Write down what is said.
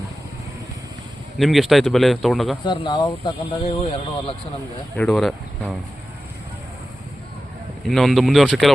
ನಿಮ್ಗೆ ಎಷ್ಟಾಯಿತು ಬೆಲೆ ತೊಗೊಂಡಾಗ? ಸರ್, ನಾವು ತಗೊಂಡಾಗ ಇವು 2.5 ಲಕ್ಷ ನಮಗೆ. 2.5. ಹಾಂ, ಇನ್ನೊಂದು ಮುಂದಿನ ವರ್ಷಕ್ಕೆಲ್ಲ.